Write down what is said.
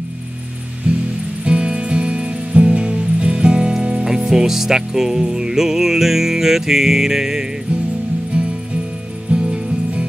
Am fost acolo lângă tine.